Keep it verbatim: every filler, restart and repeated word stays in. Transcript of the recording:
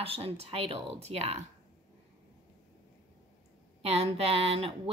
Untitled, yeah. And then